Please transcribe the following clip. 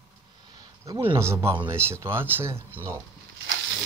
Довольно забавная ситуация, но.